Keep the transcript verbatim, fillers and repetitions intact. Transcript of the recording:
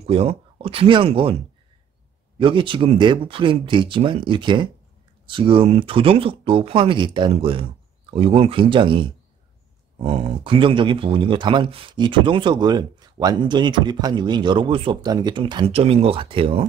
있고요. 어, 중요한 건 여기 지금 내부 프레임도 돼 있지만 이렇게 지금 조종석도 포함이 돼 있다는 거예요. 어, 이건 굉장히 어, 긍정적인 부분이고요. 다만 이 조종석을 완전히 조립한 이후엔 열어볼 수 없다는 게 좀 단점인 것 같아요.